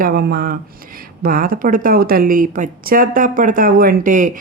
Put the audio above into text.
రావమ్మా, బాధపడతావు తల్లి, పశ్చాత్తాపడతావు అంటే.